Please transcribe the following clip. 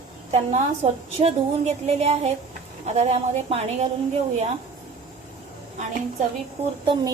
त्यांना स्वच्छ धुवून घेतलेले आहेत. आता त्यामध्ये पाणी घालून घेऊया आणि चवीपुरतं मीठ.